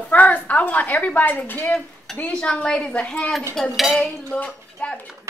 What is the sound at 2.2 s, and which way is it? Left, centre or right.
Speech, centre.